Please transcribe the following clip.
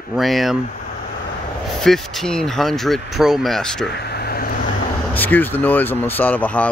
Ram 1500 ProMaster. Excuse the noise, I'm on the side of a highway.